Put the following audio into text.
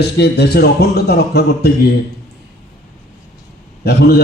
দেশের অখণ্ডতা রক্ষা করতে গিয়ে এখনো।